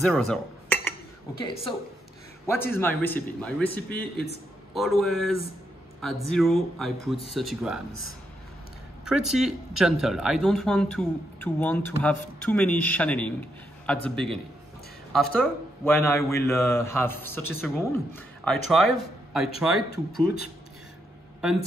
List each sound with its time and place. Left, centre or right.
0.0 s dishes: centre
1.4 s a man's voice: centre
3.9 s a man's voice: left
4.7 s speech: centre
9.0 s speech: centre
15.3 s a man's voice: centre
19.9 s speech: left
21.4 s speech: centre